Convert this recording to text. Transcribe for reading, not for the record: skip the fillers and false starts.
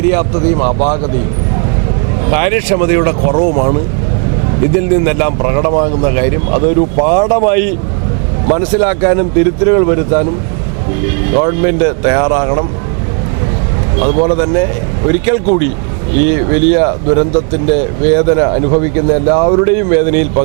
അപര്യാപ്തതയും അപാകതയും കാര്യക്ഷമതയുടെ കുറവുമാണ് ഇതിൽ നിന്നെല്ലാം പ്രകടമാകുന്ന കാര്യം. അതൊരു പാഠമായി മനസ്സിലാക്കാനും തിരുത്തലുകൾ വരുത്താനും ഗവൺമെൻറ് തയ്യാറാകണം. അതുപോലെ തന്നെ ഒരിക്കൽ കൂടി ഈ വലിയ ദുരന്തത്തിന്റെ വേദന അനുഭവിക്കുന്ന എല്ലാവരുടെയും വേദനയിൽ.